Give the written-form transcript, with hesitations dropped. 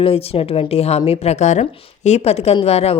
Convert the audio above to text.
ఇచ్చినటువంటి హామీ ప్రకారం ఈ పథకం ద్వారా.